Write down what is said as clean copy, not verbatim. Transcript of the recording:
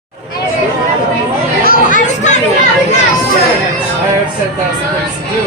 I have 10,000 things to do.